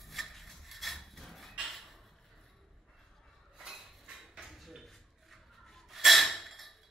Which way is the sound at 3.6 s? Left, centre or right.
Centre.